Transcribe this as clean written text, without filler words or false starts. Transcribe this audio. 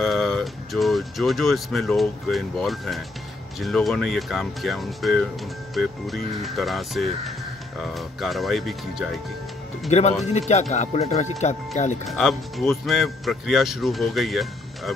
जो जो इसमें लोग इन्वॉल्व हैं, जिन लोगों ने ये काम किया, उन पे पूरी तरह से कार्रवाई भी की जाएगी। तो गृह मंत्री जी ने क्या कहा आपको लेटर में, क्या क्या लिखा है? अब वो उसमें प्रक्रिया शुरू हो गई है। अब।